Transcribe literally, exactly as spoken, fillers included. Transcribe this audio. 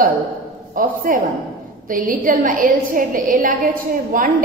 Of seven. તો એ લિટલમાં L છે એટલે એ લાગે છે. વન.